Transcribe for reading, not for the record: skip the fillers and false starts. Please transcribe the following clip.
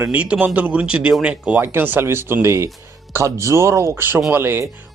నీతిమంతుల గురించి దేవుని యొక్క వాక్యం సెలవిస్తుంది, ఖర్జూర వృక్షం వలె.